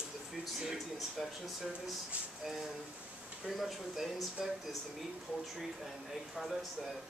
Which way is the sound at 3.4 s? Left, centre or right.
Centre.